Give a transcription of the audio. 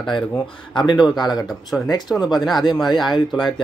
ஆயிருக்கும் அப்படின்ற ஒரு காலகட்டம். ஸோ நெக்ஸ்ட் வந்து பார்த்தீங்கன்னா அதே மாதிரி 1900.